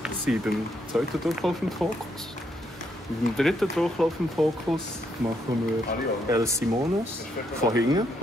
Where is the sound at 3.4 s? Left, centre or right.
Centre.